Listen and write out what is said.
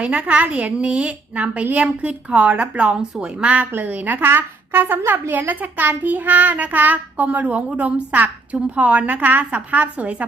นะคะ เหรียญนี้นำไปเลี่ยมขึ้นคอรับรองสวยมากเลยนะคะ ค่ะสำหรับเหรียญรัชกาลที่ 5 นะคะกรมหลวงอุดมศักดิ์ชุมพรนะคะ สภาพสวยส